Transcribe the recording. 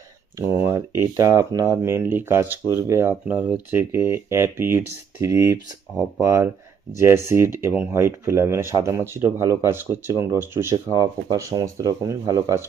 আর এটা আপনার মেনলি কাজ করবে আপনার হচ্ছে গিয়ে অ্যাপিডস, thrips, hopper, jassid এবং হোয়াইট ফ্লাই, মানে সাদামাছিরও ভালো কাজ করছে এবং রস চুষে খাওয়া পোকার সমস্ত রকমই ভালো কাজ।